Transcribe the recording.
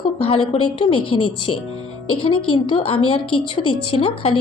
খুব ভালো করে একটু মেখে নিচ্ছি। এখানে কিন্তু আমি আর কিচ্ছু দিচ্ছি না, খালি।